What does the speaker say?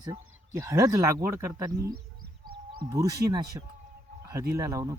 की हळद लागवड करताना बुरशीनाशक हळदीला लावणं.